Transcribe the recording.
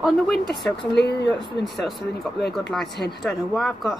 On the windowsill, because I'm leaning against the windowsill, so then you've got really good lighting. I don't know why I've got